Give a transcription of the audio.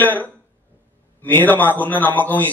మీద మాకున్న నమ్మకం. ఈ